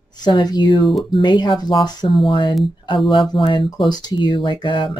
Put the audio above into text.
Some of you may have lost someone, a loved one close to you, like a